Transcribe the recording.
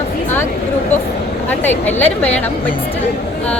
ആ group of ആ type എല്ലാവരും വേണം, ബട്ട് സ്റ്റിൽ.